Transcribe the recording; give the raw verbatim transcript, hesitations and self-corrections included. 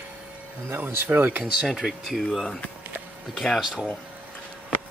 And that one's fairly concentric to uh, the cast hole.